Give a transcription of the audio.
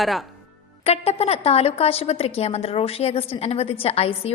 കട്ടപ്പന താലൂക്ക് ആശുപത്രിക്ക് മന്ത്രി റോഷി അഗസ്റ്റിൻ അനുവദിച്ച ICU.